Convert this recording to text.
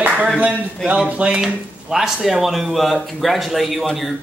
Mike Berglund, Belle Plaine. Lastly, I want to congratulate you on your